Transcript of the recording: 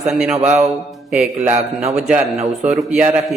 ચાંદીનો ભાવ 1,09,900 રૂપિયા રહ્યો.